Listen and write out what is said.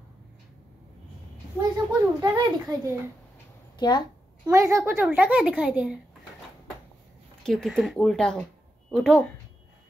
मुझे सब कुछ उल्टा का दिखाई दे रहा है। क्या? मुझे सब कुछ उल्टा का दिखाई दे रहा है। क्योंकि तुम उल्टा हो। उठो।